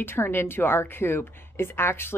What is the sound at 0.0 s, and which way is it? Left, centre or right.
A woman's voice, left.